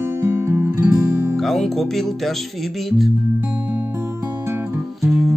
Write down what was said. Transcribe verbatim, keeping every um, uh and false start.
Ca un copil te-aș fi iubit.